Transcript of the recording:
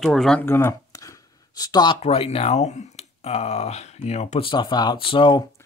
Stores aren't going to stock right now, you know, put stuff out. So